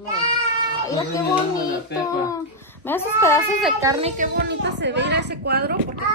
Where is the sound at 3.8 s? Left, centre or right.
Centre.